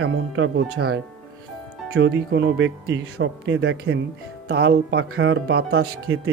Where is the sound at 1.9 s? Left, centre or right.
Right.